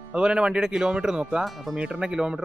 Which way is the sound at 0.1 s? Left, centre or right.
Centre.